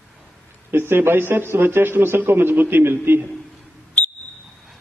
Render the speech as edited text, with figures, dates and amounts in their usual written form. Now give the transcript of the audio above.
इससे बाइसेप्स व chest muscle को मजबूती मिलती है।